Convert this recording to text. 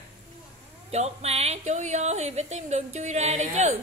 Chuột mà, chui vô thì phải tìm đường chui ra đi chứ.